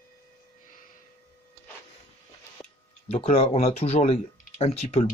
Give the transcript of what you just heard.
Donc là, on a toujours un petit peu le